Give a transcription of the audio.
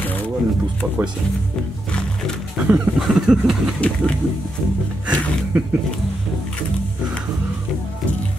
Да ладно, ты успокойся.